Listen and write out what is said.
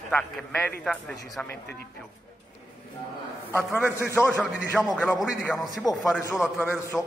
Città che merita decisamente di più. Attraverso i social vi diciamo che la politica non si può fare solo attraverso